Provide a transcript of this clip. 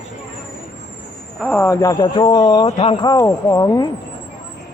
อยากจะโชว์ทางเข้าของ